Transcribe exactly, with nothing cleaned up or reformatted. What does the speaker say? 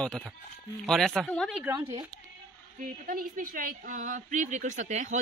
होता था। और ऐसा तो वहाँ पे एक ग्राउंड है, फिर पता नहीं इसमें शायद प्रे प्रे कर सकते हैं।